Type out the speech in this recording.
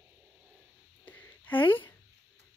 Hey?